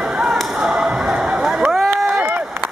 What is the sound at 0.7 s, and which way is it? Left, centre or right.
Whip, centre.